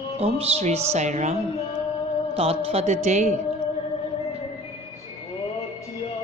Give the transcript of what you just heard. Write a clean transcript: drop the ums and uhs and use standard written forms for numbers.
Om Shri Sai Ram. Thought for the day.